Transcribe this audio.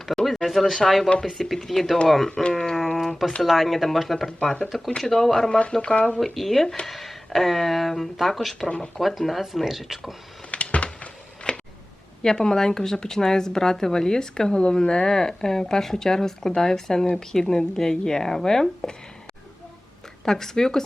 Беру. Залишаю в описі під відео посилання, де можна придбати таку чудову ароматну каву, і також промокод на знижечку. Я помаленьку вже починаю збирати валізки. Головне, в першу чергу складаю все необхідне для Єви. Так, в свою